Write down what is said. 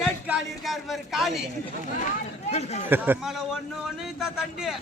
காளி இருக்காரு பாரு, காளி. நம்மள ஒண்ணு ஒண்ணு தண்டி.